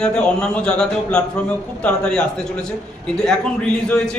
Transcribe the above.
সাথে অন্যান্য জায়গাতেও প্ল্যাটফর্মেও খুব তাড়াতাড়ি আসতে চলেছে, কিন্তু এখন রিলিজ হয়েছে।